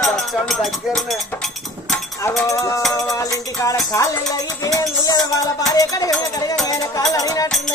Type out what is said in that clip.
Bus stand దగ్గరనే. అగో వాళ్ళ ఇంటి కాడ కాళ్ళు అరిగిపోయి వాళ్ళ భార్య కడగంగా కడగంగా కాళ్ళు అరిగినట్టు.